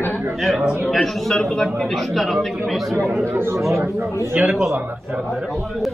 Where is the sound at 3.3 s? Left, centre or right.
Right.